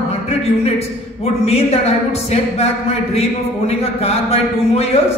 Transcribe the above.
100 units would mean that I would set back my dream of owning a car by 2 more years?